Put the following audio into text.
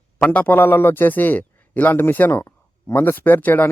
పంట పొలాలలో వచ్చేసి ఇలాంటి మిషన్ మందు స్పేర్ చేయడానికి.